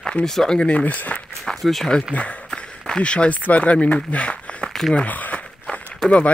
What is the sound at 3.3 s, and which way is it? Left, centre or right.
Speech, left.